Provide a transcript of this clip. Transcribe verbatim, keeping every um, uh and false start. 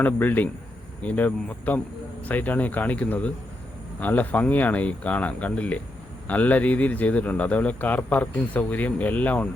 Building. ഇതിന്റെ മൊത്തം സൈറ്റാണ് ഈ കാണിക്കുന്നത്. നല്ല ഭംഗിയാണ് ഈ കാണാൻ, കണ്ടില്ലേ? നല്ല രീതിയിൽ ചെയ്തിട്ടുണ്ട്. അതേപോലെ കാർ പാർക്കിംഗ് സൗകര്യം എല്ലാം ഉണ്ട്.